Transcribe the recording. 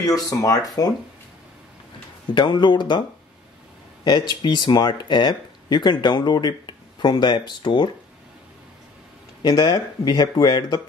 Your smartphone, download the HP Smart app. You can download it from the App Store. In the app, we have to add the